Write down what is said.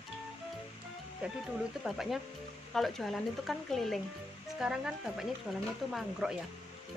Jadi dulu itu bapaknya kalau jualan itu kan keliling. Sekarang kan bapaknya jualannya itu manggrok ya.